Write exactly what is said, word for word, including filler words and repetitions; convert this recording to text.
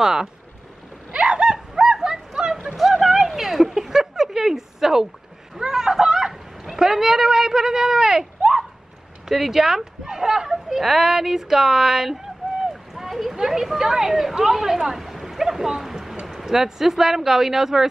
Off. Ew, that's gross! Let's go! Go behind you! They're getting soaked. Put him the other way, put him the other way. Did he jump? And he's gone. Uh, he's, he's still right here. Oh my god. He's gonna fall in the ditch. Let's just let him go. He knows where his